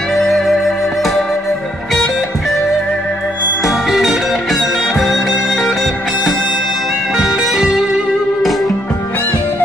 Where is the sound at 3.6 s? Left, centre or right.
Centre.